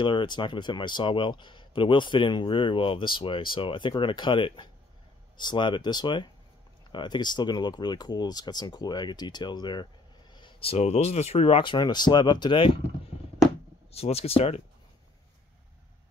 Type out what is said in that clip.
It's not going to fit my saw well, but it will fit in very well this way. So I think we're going to cut it, slab it this way. I think it's still going to look really cool. It's got some cool agate details there. So those are the three rocks we're going to slab up today. So let's get started.